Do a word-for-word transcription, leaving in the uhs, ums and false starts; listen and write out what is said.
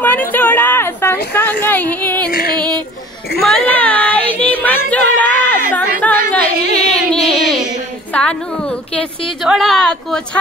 मन जोडा सँगसँगै हिँड्ने, मलाई नि मन जोडा सँगसँगै हिँड्ने, सानो केसी जोडाको छ।